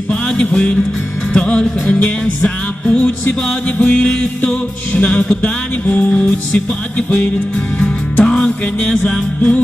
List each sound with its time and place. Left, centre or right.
0.1 s music: left